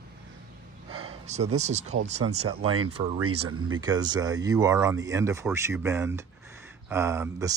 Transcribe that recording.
So this is called Sunset Lane for a reason, because you are on the end of Horseshoe Bend. The